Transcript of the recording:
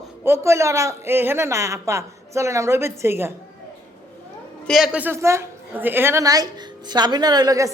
ও কইল ওরা এখানে না আপা, চলেন আমরা ওই বেচছেই গা। তুই এক কইছিস না যে এখানে নাই, সাবিনা রইল গেছে।